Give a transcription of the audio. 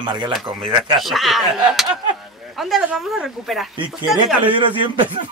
Amargué la comida. ¿Dónde los vamos a recuperar? Y quería que le diera 100 pesos.